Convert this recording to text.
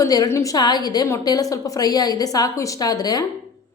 ಒಂದು 2 ನಿಮಿಷ ಆಗಿದೆ, ಮೊಟ್ಟೆ ಎಲ್ಲ ಸ್ವಲ್ಪ ಫ್ರೈ ಆಗಿದೆ, ಸಾಕು ಇಷ್ಟ ಆದರೆ.